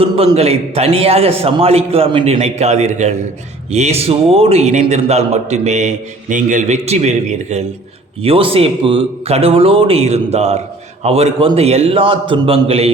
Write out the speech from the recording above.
துன்பங்களை தனியாக சமாளிக்கலாம் என்று நினைக்காதீர்கள். இயேசுவோடு இணைந்திருந்தால் மட்டுமே நீங்கள் வெற்றி பெறுவீர்கள். யோசேப்பு கடவுளோடு இருந்தார். அவருக்கு வந்த எல்லா துன்பங்களை